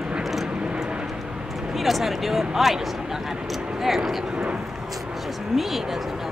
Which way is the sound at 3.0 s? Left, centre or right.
Centre.